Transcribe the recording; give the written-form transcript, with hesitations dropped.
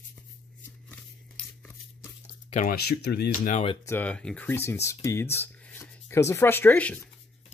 Kind of want to shoot through these now at increasing speeds because of frustration.